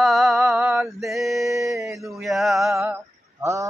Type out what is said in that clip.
Hallelujah.